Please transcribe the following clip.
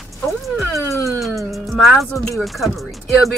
Mine will be recovery. It'll be